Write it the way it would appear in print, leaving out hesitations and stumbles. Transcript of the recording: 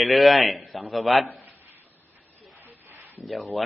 เรื่อยๆสังสวัสดิ์ อย่าหวน